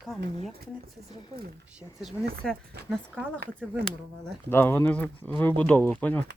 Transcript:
Камні, як вони це зробили взагалі? Це ж вони це на скалах оце вимурували. Да, вони вибудовували, поняв?